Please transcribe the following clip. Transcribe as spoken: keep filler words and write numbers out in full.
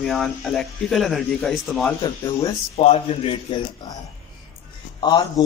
दरमियान electrical energy का इस्तेमाल करते हुए स्पार्क जनरेट किया जाता है। आर्गोन।